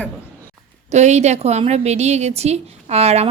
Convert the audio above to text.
তো এই দেখো আমরা বেরিয়ে গেছি। আর আমার